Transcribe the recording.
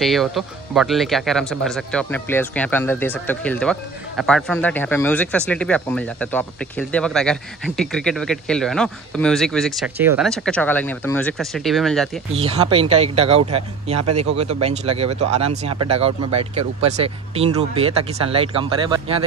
चाहिए हो तो बॉटल लेके आकर आराम से भर सकते हो, अपने प्लेयर्स को यहाँ पे अंदर दे सकते हो खेलते वक्त। Apart from that यहाँ पे म्यूजिक फैसिलिटी भी आपको मिल जाता है, तो आप अपने खेलते वक्त अगर क्रिकेट विकेट खेल रहे हो ना तो म्यूजिक व्यूजिक चाहिए होता है ना, छक्का चौका लगने में, तो म्यूजिक फैसिलिटी भी मिल जाती है। यहाँ पे इनका एक डगआउट है, यहाँ पे देखोगे तो बेंच लगे हुए, तो आराम से यहाँ पे डगआउट में बैठ के, ऊपर से टीन रूफ भी है ताकि सनलाइट कम पड़े। यहाँ।